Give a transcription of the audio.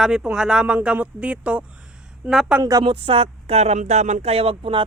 Pong halamang gamot dito na panggamot sa karamdaman. Kaya wag po natin